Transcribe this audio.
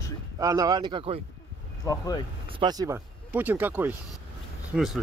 А Навальный какой? Плохой. Спасибо. Путин какой? В смысле?